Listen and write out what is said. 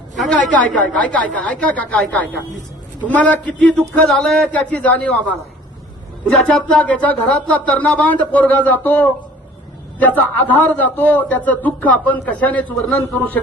काका, ऐका, ऐका, ऐका, ऐका, ऐका, ऐका, काका, ऐका, ऐका. तुम्हाला किती दुःख झालंय त्याची जाणीव आम्हाला आहे. ज्याच्या घरातला तरणाबांड पोरगा जातो, त्याचा आधार जातो, त्याचं दुःख आपण कशानेच वर्णन करू शकत.